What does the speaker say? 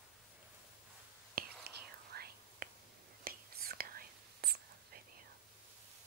If you like these kinds of videos.